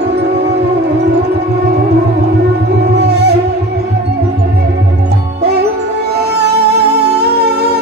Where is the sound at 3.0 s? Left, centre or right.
Right.